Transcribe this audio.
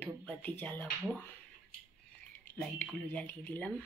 ধূপবাতি জ্বালাবো, লাইটগুলো জ্বালিয়ে দিলাম।